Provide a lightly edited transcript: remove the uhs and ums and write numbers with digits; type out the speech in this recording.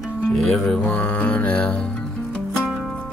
To everyone else.